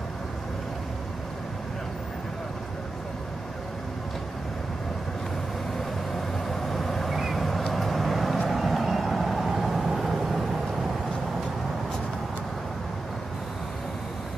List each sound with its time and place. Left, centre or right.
6.4 s vehicle: centre